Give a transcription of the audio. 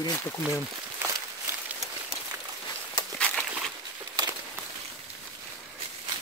Tá comendo.